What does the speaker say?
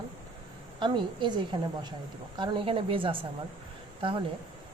আমি এই যে এখানে বসাই দিব, কারণ এখানে বেজ আছে আমার। তাহলে।